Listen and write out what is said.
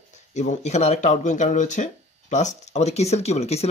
এবং এখানে আরেকটা আউটগোয়িং কারেন্ট রয়েছে, প্লাস আমাদের কেসিএল কি বলে? কেসিএল।